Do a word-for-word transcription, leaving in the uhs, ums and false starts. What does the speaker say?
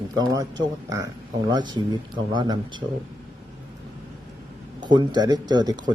กองล้อโชคชะตากองล้อชีวิต กองล้อนำโชค คุณจะได้เจอแต่คน